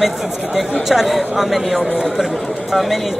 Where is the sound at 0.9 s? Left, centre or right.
Centre.